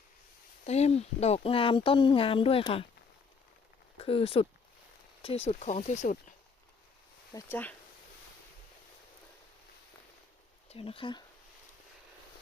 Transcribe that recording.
เต็มดอกงามต้นงามด้วยค่ะ คือสุด ที่สุดของที่สุด นะจ๊ะ เดี๋ยวนะคะ